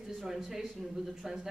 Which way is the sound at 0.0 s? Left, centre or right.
Centre.